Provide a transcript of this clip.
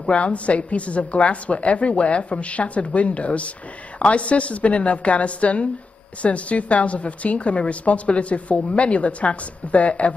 Ground say pieces of glass were everywhere from shattered windows. ISIS has been in Afghanistan since 2015, claiming responsibility for many of the attacks there ever.